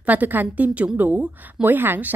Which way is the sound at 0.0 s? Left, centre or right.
Right.